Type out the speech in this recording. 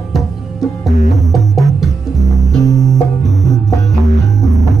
(no speech)